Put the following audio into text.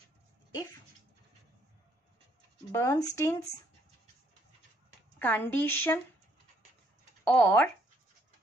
If Bernstein's condition or